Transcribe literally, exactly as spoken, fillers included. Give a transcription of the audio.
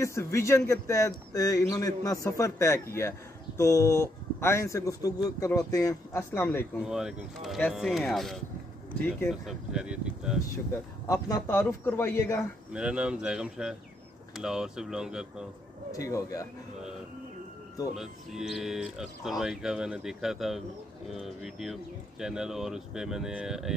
इस विजन के तहत इन्होंने इतना सफ़र तय किया है। तो आए इनसे गुफ्तगू करवाते हैं। अस्सलाम वालेकुम। वालेकुम। कैसे हैं आप? ठीक है, सब खैरियत, ठीक ठाक, शुक्र। अपना तारुफ करवाइएगा। मेरा नाम ज़ैगम शाह, लाहौर से बिलोंग करता हूँ। ठीक हो गया। तो बस ये अख्तर भाई का मैंने देखा था वीडियो चैनल और उस पर मैंने।